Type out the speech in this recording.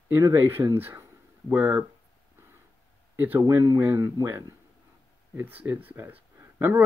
Innovations where it's a win-win-win. It's best. Remember.